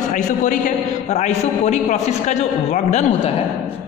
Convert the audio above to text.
Isochoric है और isochoric process का जो वर्क डन होता है।